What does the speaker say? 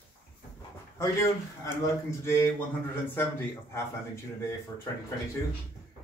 How are you doing? And welcome to day 170 of Half Landing Tune a Day for 2022.